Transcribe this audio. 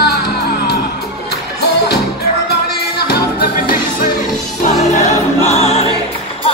Oh, everybody in the house, let me hear you say,